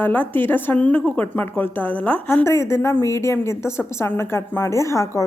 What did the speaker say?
ಅಲ್ಲ, ತೀರಾ ಸಣ್ಣಗೂ ಕಟ್ ಮಾಡ್ಕೊಳ್ತಾ ಇರಲ್ಲ. ಅಂದರೆ ಇದನ್ನು ಮೀಡಿಯಮ್ಗಿಂತ ಸ್ವಲ್ಪ ಸಣ್ಣ ಕಟ್ ಮಾಡಿ.